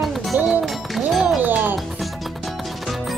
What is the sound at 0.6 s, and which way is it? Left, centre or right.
Music, centre.